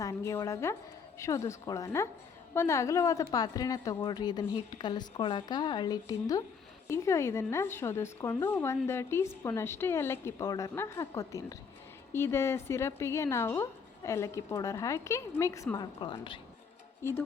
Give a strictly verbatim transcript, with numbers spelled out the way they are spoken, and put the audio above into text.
ಸಾನ್ಗೆ ಒಳಗೆ ಶೋಧಿಸ್ಕೊಳ್ಳೋಣ. ಒಂದು ಅಗಲವಾದ ಪಾತ್ರೆನ ತಗೊಳ್ರಿ ಇದನ್ನು ಹಿಟ್ಟು ಕಲಸ್ಕೊಳಕ ಅಳ್ಳಿಟ್ಟಿಂದು. ಈಗ ಇದನ್ನು ಶೋಧಿಸ್ಕೊಂಡು ಒಂದು ಟೀ ಸ್ಪೂನಷ್ಟು ಏಲಕ್ಕಿ ಪೌಡರ್ನ ಹಾಕ್ಕೋತೀನಿ ರೀ. ಇದು ಸಿರಪಿಗೆ ನಾವು ಏಲಕ್ಕಿ ಪೌಡರ್ ಹಾಕಿ ಮಿಕ್ಸ್ ಮಾಡ್ಕೊಳ್ಳೋಣ ರೀ. ಇದು.